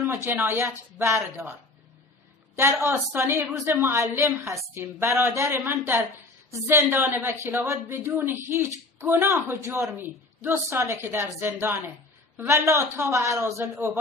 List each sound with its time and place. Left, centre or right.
0.0 s a man's voice: right
2.5 s a man's voice: right